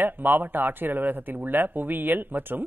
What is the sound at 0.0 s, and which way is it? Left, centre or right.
Speech, right.